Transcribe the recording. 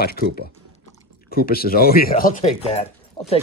Watch Koopa. Koopa says, oh yeah, I'll take that. I'll take